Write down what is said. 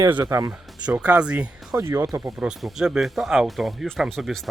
Jeżdżę tam przy okazji. Chodzi o to po prostu, żeby to auto już tam sobie stało.